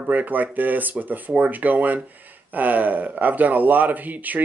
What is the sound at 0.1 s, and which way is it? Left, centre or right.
Speech, right.